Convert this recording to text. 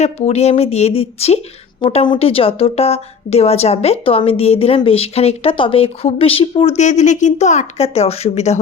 পুরি আমি দিয়ে দিচ্ছি, মোটামুটি যতটা দেওয়া যাবে। তো আমি দিয়ে দিলাম বেশ খানিকটা, তবে খুব বেশি পুর দিয়ে দিলে কিন্তু আটকাতে অসুবিধা।